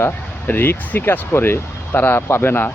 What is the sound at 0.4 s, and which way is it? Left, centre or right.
Speech, left.